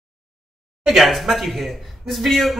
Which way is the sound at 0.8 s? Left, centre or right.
Centre.